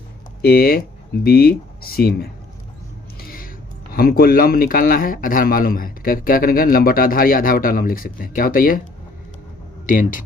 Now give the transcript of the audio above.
ABC में हमको लंब निकालना है, आधार मालूम है, तो क्या करेंगे, लंब बटा आधार या आधार बटा लंब लिख सकते हैं। क्या होता है ये, टेन।